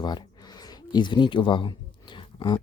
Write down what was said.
Товар. І зверніть увагу.